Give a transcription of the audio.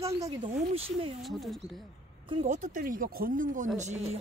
감각이 너무 심해요. 저도 그래요. 그러니까 어떨 때는 이거 걷는 건지.